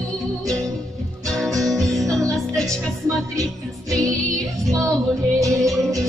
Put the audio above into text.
Ласточка, смотри, костры в поле.